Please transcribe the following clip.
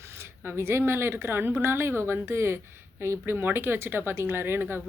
விஜய் மேலே இருக்கிற அன்புனால இவ வந்து இப்படி முடக்கி வச்சுட்டா பார்த்தீங்களா ரேணுகா.